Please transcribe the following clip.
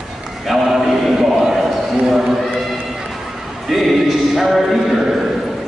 Now on uneven bars for Gage Karaeker.